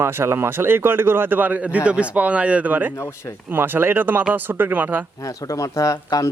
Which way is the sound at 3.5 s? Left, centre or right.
Right.